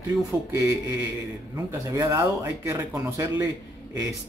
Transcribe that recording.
Triunfo que nunca se había dado. Hay que reconocerle.